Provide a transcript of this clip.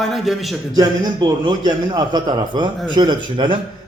Aynen gemi şeklinde. Geminin burnu, geminin arka tarafı. Evet. Şöyle düşünelim.